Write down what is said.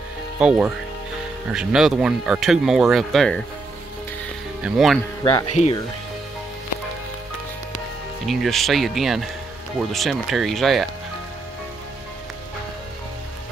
Four. There's another one, or two more up there, and one right here. And you can just see again where the cemetery's at.